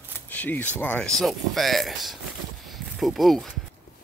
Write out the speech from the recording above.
She's flying so fast. Poo-poo.